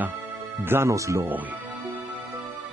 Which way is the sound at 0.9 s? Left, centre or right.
Right.